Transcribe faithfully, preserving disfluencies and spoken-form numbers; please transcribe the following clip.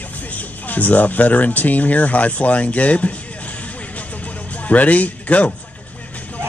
This is a veteran team here, High Flying Gabe. Ready, go.